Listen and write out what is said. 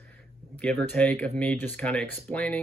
give or take, of me just kind of explaining.